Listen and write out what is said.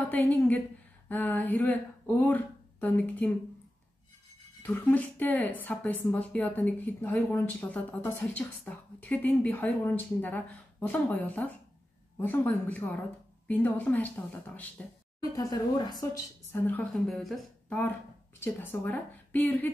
Одоо энийг ингээд хэрвээ өөр одоо нэг тийм түрхмэлтэй сав байсан бол би одоо нэг хэдэн 2 3 жил болоод одоо сольж явах хэрэгтэй байхгүй. Тэгэхэд энэ би 2 3 жилийн дараа улам гоё болоод улам гоё өнгөлгөө ороод би эндээ улам хайртай болоод байгаа шүү дээ. Энэ талаар өөр асууж сонирхох юм байвал доор бичээд асуугаарай. Би ерөнхийдөө.